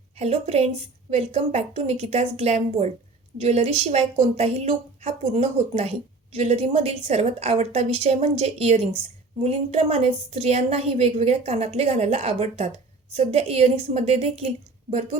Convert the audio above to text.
Hello friends, welcome back to Nikita's Glam World. ज्वेलरीशिवाय कोणताही look हा पूर्ण होत नाही. ज्वेलरीमधील सर्वात आवडता विषय म्हणजे इयरिंग्स. मुलींप्रमाणेच स्त्रियांनाही वेगवेगळ्या कानातले घालायला आवडतात. सध्या इयरिंग्समध्ये देखील भरपूर.